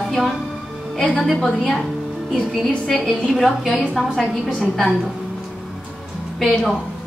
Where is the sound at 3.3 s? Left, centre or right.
Centre.